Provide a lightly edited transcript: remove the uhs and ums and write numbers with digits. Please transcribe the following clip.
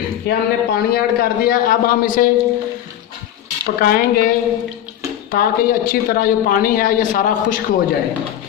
ये हमने पानी ऐड कर दिया। अब हम इसे पकाएंगे ताकि ये अच्छी तरह जो पानी है ये सारा खुश्क हो जाए।